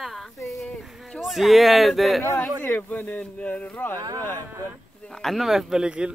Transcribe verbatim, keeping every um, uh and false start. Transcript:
Sí, chula. Sí, es de... No, así se ponen roja, roja. Ah, no me película.